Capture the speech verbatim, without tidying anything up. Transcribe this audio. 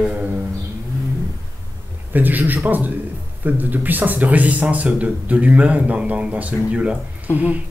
Je, je pense de, de, de puissance et de résistance de, de l'humain dans, dans, dans ce milieu-là. Mm-hmm.